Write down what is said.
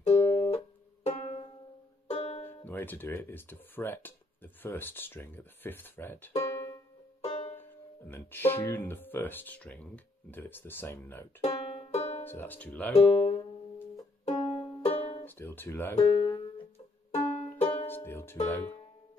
The way to do it is to fret the first string at the fifth fret and then tune the first string until it's the same note. So that's too low, still too low, still too low.